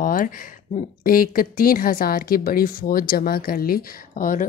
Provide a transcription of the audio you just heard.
और एक 3000 की बड़ी फ़ौज जमा कर ली और।